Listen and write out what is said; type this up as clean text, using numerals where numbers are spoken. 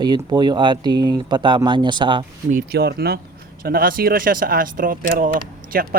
Ayun po yung ating patama niya sa Meteor, no? So naka-zero siya sa Astro, pero check pa.